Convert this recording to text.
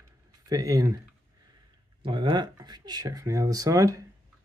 Fit in like that. Check from the other side.